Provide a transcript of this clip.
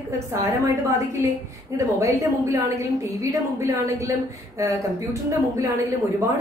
സാരമായിട്ട് ബാധിക്കില്ലേ? നിങ്ങളുടെ മൊബൈലിന്റെ മുമ്പിലാണെങ്കിലും ടിവിയുടെ മുമ്പിലാണെങ്കിലും കമ്പ്യൂട്ടറിന്റെ മുമ്പിലാണെങ്കിലും ഒരുപാട്.